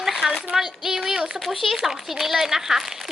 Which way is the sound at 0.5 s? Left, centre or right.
Centre.